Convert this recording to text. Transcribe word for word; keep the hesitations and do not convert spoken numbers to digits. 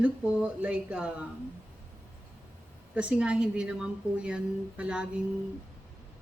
Ano po, like, um, kasi nga hindi naman po yan palaging.